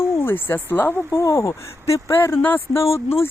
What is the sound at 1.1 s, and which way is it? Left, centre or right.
Speech, left.